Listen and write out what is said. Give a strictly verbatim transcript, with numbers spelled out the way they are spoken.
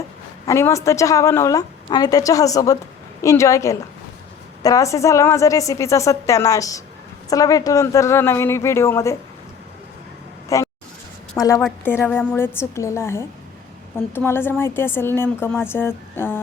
आणि मस्त चहा बनवला आणि त्या चहासोबत एन्जॉय केला. तर असे झाला माझा रेसिपीचा सत्यानाश. चला, भेटू नंतर नवीन व्हिडिओमध्ये. Thank. मला वाटते रव्यामुळेच चुकलेलं आहे, पण तुम्हाला जर माहिती असेल नेमकं माझं.